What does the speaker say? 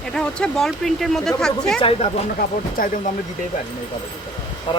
এটা হচ্ছে বল প্রিন্টের মধ্যে থাকছে। চাহিদা আপু, আমরা কাপড় চাহিদা আমরা দিতেই পারি না এই কাপড়।